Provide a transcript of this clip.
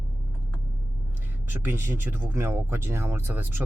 Przy 52 miał okładziny hamulcowe z przodu.